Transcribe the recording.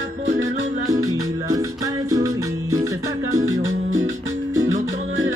Ponernos las pilas, pa' eso hice esta canción. No todo en la